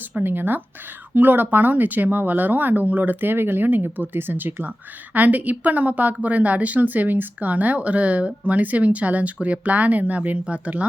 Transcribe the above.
பண்ணிங்கன்னா உங்களோட பணம் நிச்சயமாக வளரும். அண்ட் உங்களோட தேவைகளையும் நீங்கள் பூர்த்தி செஞ்சுக்கலாம். அண்ட் இப்போ நம்ம பார்க்க போகிற இந்த அடிஷ்னல் சேவிங்ஸ்க்கான ஒரு மணி சேவிங் சேலஞ்சுக்குரிய பிளான் என்ன அப்படின்னு பார்த்துடலாம்.